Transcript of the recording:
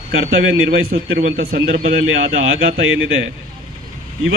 ಕರ್ತವ್ಯ ನಿರ್ವಹಿಸುತ್ತಿರುವಂಥ ಸಂದರ್ಭದಲ್ಲಿ ಆದ ಆಘಾತ ಏನಿದೆ.